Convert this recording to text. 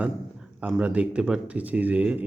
আমরা দেখতে পারতেছি যে।